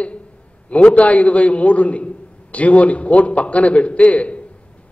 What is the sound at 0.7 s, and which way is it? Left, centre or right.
A man's voice, left.